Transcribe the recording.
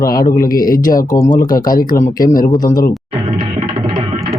ಹಾಡುಗಳಿಗೆ ಹೆಜ್ಜೆ ಹಾಕುವ ಮೂಲಕ ಕಾರ್ಯಕ್ರಮಕ್ಕೆ ಮೆರುಗು ತಂದರು.